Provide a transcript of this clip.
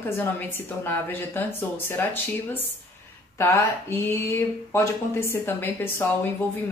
Ocasionalmente se tornar vegetantes ou ulcerativas, tá? E pode acontecer também, pessoal, o envolvimento.